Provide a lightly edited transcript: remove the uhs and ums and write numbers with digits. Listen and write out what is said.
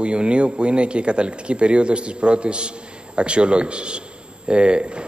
Ιουνίου, που είναι και η καταληκτική περίοδος της πρώτης αξιολόγησης.